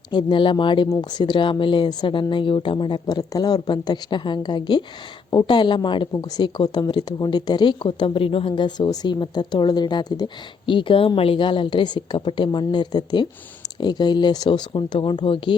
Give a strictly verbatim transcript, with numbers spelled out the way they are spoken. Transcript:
ಇದನ್ನೆಲ್ಲ ಮಾಡಿ ಮುಗಿಸಿದ್ರೆ ಆಮೇಲೆ ಸಡನ್ನಾಗಿ ಊಟ ಮಾಡೋಕೆ ಬರುತ್ತಲ್ಲ ಅವ್ರು ಬಂದ ತಕ್ಷಣ. ಹಾಗಾಗಿ ಊಟ ಎಲ್ಲ ಮಾಡಿ ಮುಗಿಸಿ ಕೊತ್ತಂಬರಿ ತೊಗೊಂಡಿದ್ದೆ ರೀ. ಕೊತ್ತಂಬರಿನೂ ಹಂಗೆ ಸೋಸಿ ಮತ್ತು ತೊಳೆದಿಡಾತಿದ್ದೆ. ಈಗ ಮಳೆಗಾಲ ಅಲ್ರಿ, ಸಿಕ್ಕಾಪಟ್ಟೆ ಮಣ್ಣು ಇರ್ತೈತಿ. ಈಗ ಇಲ್ಲೇ ಸೋಸ್ಕೊಂಡು ತೊಗೊಂಡು ಹೋಗಿ.